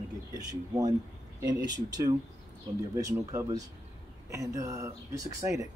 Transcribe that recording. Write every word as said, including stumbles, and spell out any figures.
Get issue one and issue two from the original covers, and uh, just excited.